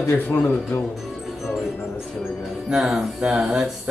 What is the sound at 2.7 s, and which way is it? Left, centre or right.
Speech, centre.